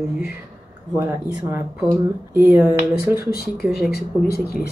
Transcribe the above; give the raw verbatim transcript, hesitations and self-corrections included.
Voilà, il sent la pomme. Et euh, le seul souci que j'ai avec ce produit, c'est qu'il est